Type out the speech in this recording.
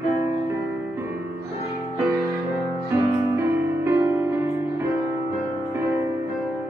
(no speech)